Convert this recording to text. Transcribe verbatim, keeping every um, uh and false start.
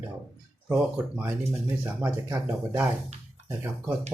เดาเพราะว่ากฎหมายนี้มันไม่สามารถจะคาดเดากันได้นะครับก็